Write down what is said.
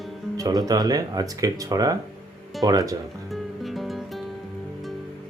চলো তাহলে আজকের ছড়া পড়া যাক।